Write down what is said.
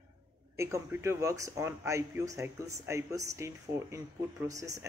A computer works on IPO cycles. IPO stand for input, process.